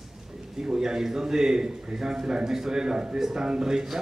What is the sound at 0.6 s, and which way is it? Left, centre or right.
A man's voice, centre.